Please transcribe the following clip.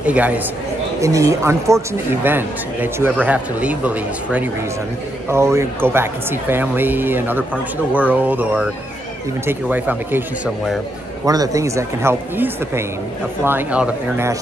Hey guys, in the unfortunate event that you ever have to leave Belize for any reason, oh, you go back and see family in other parts of the world, or even take your wife on vacation somewhere, one of the things that can help ease the pain of flying out of